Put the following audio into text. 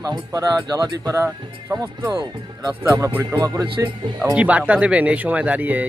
মাহমুদপাড়া, জালাদিপাড়া সমস্ত রাস্তা আমরা পরিক্রমা করেছি। কি বার্তা দেবেন এই সময় দাঁড়িয়ে?